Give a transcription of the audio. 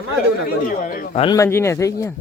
હનુમાનજીને થઈ ગયા.